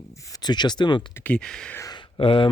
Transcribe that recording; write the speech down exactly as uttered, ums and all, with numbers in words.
В цю частину такий. Е,